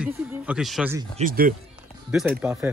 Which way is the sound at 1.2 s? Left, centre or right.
Right.